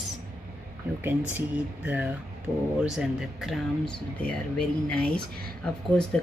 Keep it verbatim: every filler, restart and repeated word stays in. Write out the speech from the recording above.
You can see the pores and the crumbs, they are very nice. Of course, the